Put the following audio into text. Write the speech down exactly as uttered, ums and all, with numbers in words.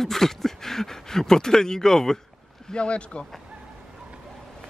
Potreningowy. Białeczko.